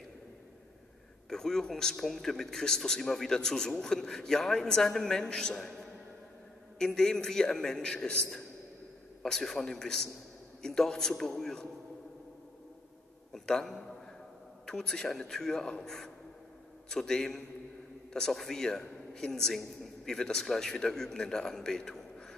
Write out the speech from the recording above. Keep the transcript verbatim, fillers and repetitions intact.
Berührungspunkte mit Christus immer wieder zu suchen, ja, in seinem Menschsein, in dem, wie er Mensch ist, was wir von ihm wissen, ihn dort zu berühren. Und dann tut sich eine Tür auf zu dem, dass auch wir hinsinken, wie wir das gleich wieder üben in der Anbetung.